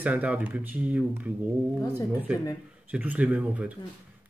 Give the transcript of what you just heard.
C'est à l'intérieur du plus petit ou plus gros? Non, c'est tous les mêmes. C'est tous les mêmes en fait.